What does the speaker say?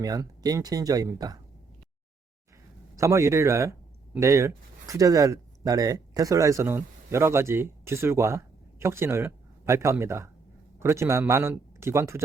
게임 체인저입니다. 3월 1일 날 내일 투자자 날에 테슬라에서는 여러가지 기술과 혁신을 발표합니다. 그렇지만 많은 기관 투자